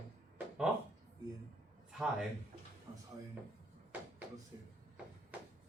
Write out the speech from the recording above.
어? 2n. 4n. 아, 4n 플러스 1.